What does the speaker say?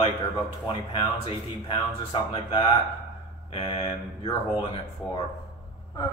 They're about 20 pounds, 18 pounds or something like that. And you're holding it for